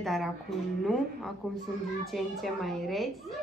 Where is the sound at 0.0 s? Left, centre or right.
Centre.